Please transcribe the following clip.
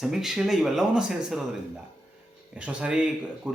ಸಮೀಕ್ಷೆಯಲ್ಲೇ ಇವೆಲ್ಲವನ್ನೂ ಸೇರಿಸಿರೋದ್ರಿಂದ ಎಷ್ಟೋ ಸಾರಿ.